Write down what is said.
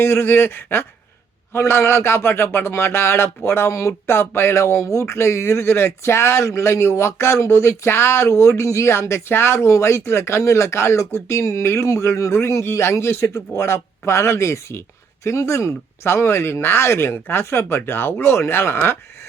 இருக்குது, நாங்களாம் காப்பாற்றப்பட மாட்டோம். அட போடா முட்டா பையில, உன் வீட்டில் இருக்கிற சேரில் நீ உக்காரும்போது சேர் ஒடிஞ்சு அந்த சேர் உன் வயிற்றுல கண்ணில் காலில் குத்தி எலும்புகள் நொறுங்கி அங்கேயே செத்து போடா பரதேசி. சிந்து சமவெளி நாகரிகம் கஷ்டப்பட்டு அவ்வளோ நேரம்.